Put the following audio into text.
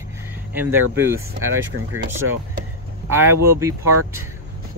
In their booth at Ice Cream Cruise. So I will be parked.